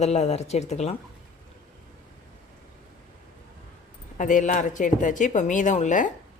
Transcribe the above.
முதல்ல அதை அரைச்சி எடுத்துக்கலாம். அதையெல்லாம் அரைச்சி எடுத்தாச்சு. இப்போ மீதம் உள்ள